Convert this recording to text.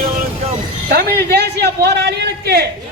தமிழ் தேசிய போராளிகளுக்கு.